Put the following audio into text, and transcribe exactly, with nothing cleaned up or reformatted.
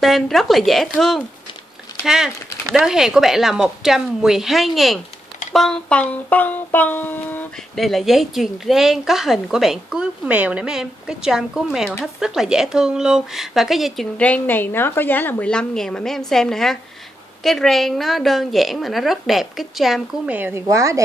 Tên rất là dễ thương ha. Đơn hàng của bạn là một trăm mười hai ngàn. Bon bon bon bon. Đây là dây chuyền ren có hình của bạn cú mèo nè mấy em. Cái charm cú mèo hết sức là dễ thương luôn. Và cái dây chuyền ren này nó có giá là mười lăm ngàn mà mấy em xem nè ha. Cái ren nó đơn giản mà nó rất đẹp. Cái charm cú mèo thì quá đẹp.